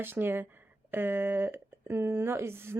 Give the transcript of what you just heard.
Właśnie, no i